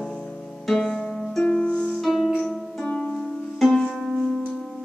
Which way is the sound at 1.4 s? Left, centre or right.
Left.